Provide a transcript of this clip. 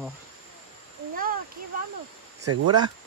No, aquí vamos. ¿Segura?